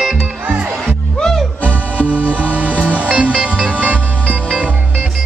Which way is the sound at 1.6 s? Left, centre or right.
Left.